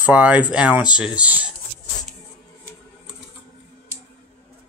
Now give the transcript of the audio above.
5 ounces.